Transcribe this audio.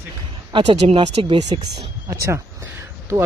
अच्छा, gymnastic basics. अच्छा, तो।